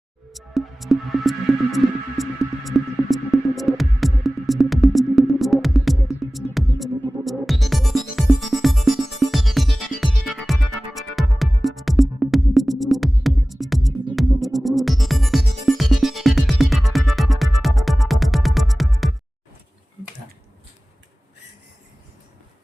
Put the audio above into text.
(no speech)